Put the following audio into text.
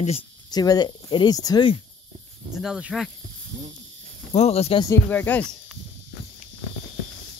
And just see where it is too. It's another track. Well, let's go see where it goes.